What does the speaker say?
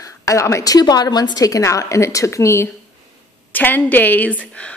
I got my two bottom ones taken out, and it took me 10 days.